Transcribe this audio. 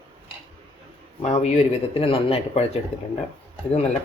മാവ് ഈ ഒരു വിധത്തിൽ നന്നായിട്ട് കുഴച്ചെടുത്തിട്ടുണ്ട്. ഇത് നല്ല